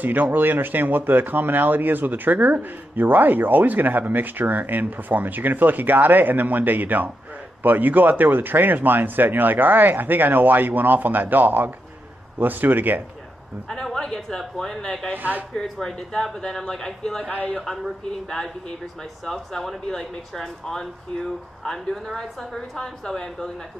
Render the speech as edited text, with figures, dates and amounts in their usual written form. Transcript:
You don't really understand what the commonality is with the trigger. You're right. You're always going to have a mixture in performance. You're going to feel like you got it, and then one day you don't. Right. But you go out there with a trainer's mindset, and you're like, all right, I think I know why you went off on that dog. Let's do it again. Yeah. And I want to get to that point, and like I had periods where I did that, but then I'm like, I feel like I'm repeating bad behaviors myself, because I want to be like, make sure I'm on cue, I'm doing the right stuff every time, so that way I'm building that